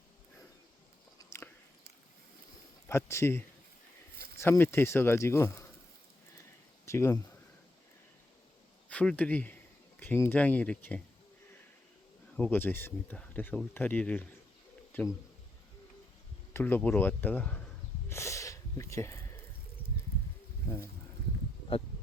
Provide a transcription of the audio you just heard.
밭이 산 밑에 있어 가지고 지금 풀들이 굉장히 이렇게 우거져 있습니다. 그래서 울타리를 좀 둘러보러 왔다가 이렇게 밭.